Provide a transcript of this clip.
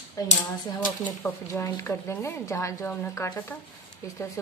और यहाँ से हम अपने पफ ज्वाइंट कर देंगे, जहाँ जो हमने काटा था इस तरह से।